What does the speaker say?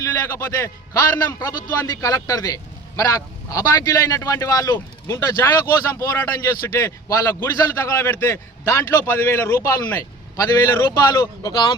ఇల్లు లేకపోతే కారణం ప్రభుత్వానికి, కలెక్టర్దే. మరి ఆ అభాగ్యులైనటువంటి వాళ్ళు గుంట జాగ కోసం పోరాటం చేస్తుంటే వాళ్ళ గుడిసెలు తగలబెడితే దాంట్లో 10,000 రూపాయలు ఉన్నాయి. 10,000 రూపాయలు ఒక